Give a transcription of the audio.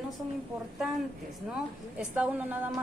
No son importantes, ¿no? Está uno nada más.